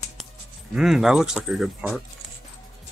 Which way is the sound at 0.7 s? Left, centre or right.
Centre.